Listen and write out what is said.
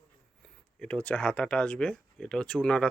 এটা হচ্ছে হাতাটা আসবে, এটা হচ্ছে উনাটা।